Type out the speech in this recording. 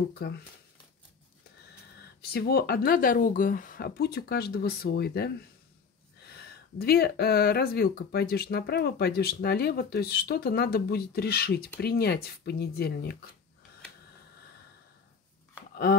Всего одна дорога, а путь у каждого свой, да? Две развилка, пойдешь направо, пойдешь налево, то есть что-то надо будет решить, принять в понедельник.